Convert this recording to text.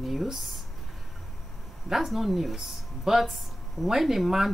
News. That's no news. But when a man